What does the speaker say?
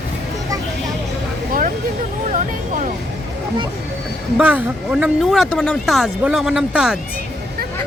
গরম কিন্তু নূর, অনেক গরম। বাহ, ওর নাম নূর আর তোমার নাম তাজ। বলো আমার নাম তাজ।